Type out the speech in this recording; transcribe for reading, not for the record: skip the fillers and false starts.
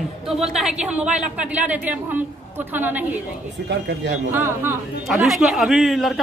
तो बोलता है कि हम मोबाइल आपका दिला देते हैं, अब हमको थाना नहीं ले जाइए। स्वीकार कर लिया है। हाँ। अभी इसको अभी लड़का।